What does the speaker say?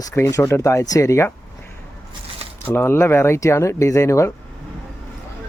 Screenshot എടുത്ത് അയച്ചു തരിക. നല്ല നല്ല വെറൈറ്റിയാണ് ഡിസൈനുകൾ.